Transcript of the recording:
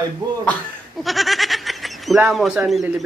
Wala mo saan nililibing.